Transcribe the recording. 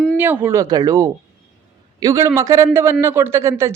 ಹುಳುಗಳು. ಇವುಗಳು ಮಕರಂದವನ್ನು ಕೊಡ್ತಕ್ಕಂಥ.